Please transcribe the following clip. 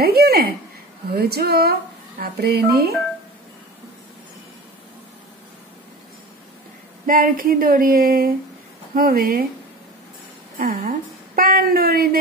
થઈ ગયું ને? હવે જુઓ, આપણે એની ડાળખી દોરીએ. હવે આ પાન દોરી.